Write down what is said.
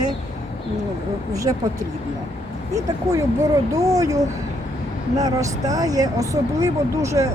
вже потрібно. І такою бородою наростає, особливо дуже.